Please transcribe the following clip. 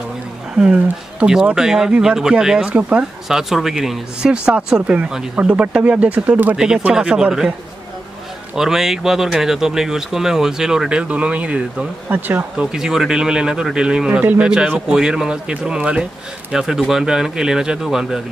तो बहुत ही heavy work किया गया है इसके ऊपर। 700 रुपये की रेंज है, सिर्फ 700 रुपये में। और दुपट्टा भी आप देख सकते हो, दुपट्टे पे अच्छा खासा वर्क है। और मैं एक बात और कहना चाहता हूँ अपने व्यूअर्स को, मैं होलसेल और रिटेल दोनों में ही दे देता हूँ। अच्छा, तो किसी को रिटेल में लेना है तो रिटेल में ही मंगा सकता है, चाहे वो कोरियर के थ्रू मंगा ले या फिर दुकान पे आने के लेना चाहे तो दुकान पे आके।